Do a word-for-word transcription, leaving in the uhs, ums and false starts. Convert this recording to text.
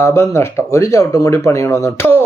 ലാഭം നഷ്ടം. ഒരു ചവിട്ടും കൂടി പണിയണമെന്ന്. ഠോ.